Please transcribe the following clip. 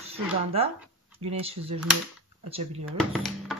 Şuradan da güneş vizörünü açabiliyoruz.